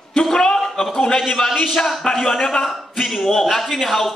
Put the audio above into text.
To clothe, Unajivalisha, but you are never feeling warm. Lakini.